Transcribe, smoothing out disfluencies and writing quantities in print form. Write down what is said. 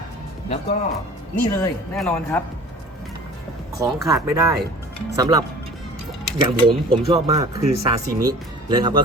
แล้วก็นี่เลยแน่นอนครับ ของขาดไม่ได้สำหรับ อย่างผมชอบมากคือซาซิมินะครับก็